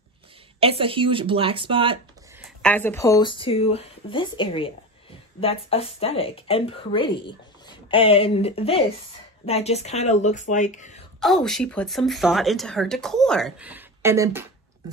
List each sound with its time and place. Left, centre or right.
0.6 s speech: centre
2.4 s speech: centre; by 11.0 s left
11.1 s speech: centre